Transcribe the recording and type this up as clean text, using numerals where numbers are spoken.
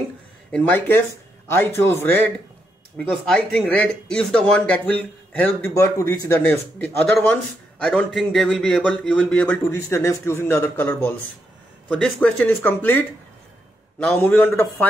In my case, I chose red because I think red is the one that will help the bird to reach the nest. The other ones, I don't think they will be able, you will be able to reach the nest using the other color balls. So this question is complete. Now moving on to the